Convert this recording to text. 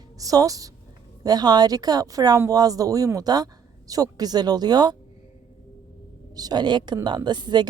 Sos ve harika frambuazla uyumu da çok güzel oluyor. Şöyle yakından da size.